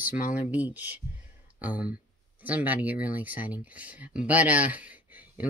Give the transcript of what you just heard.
Smaller beach. It's about to get really exciting. But,